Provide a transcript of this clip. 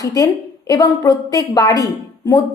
আসিতেন এবং প্রত্যেক বারই।